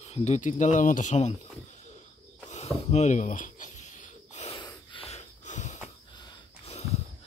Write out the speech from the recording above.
2-3 তলার মতো সমান। ওরে বাবা।